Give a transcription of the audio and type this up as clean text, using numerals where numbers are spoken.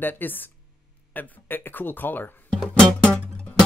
That is a cool color.